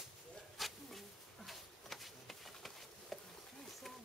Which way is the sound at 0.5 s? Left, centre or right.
Centre.